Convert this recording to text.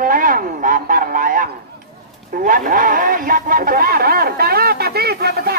Layang. Sambar Layang. Tuan besar, ya Tuan besar. Salah pasti Tuan besar.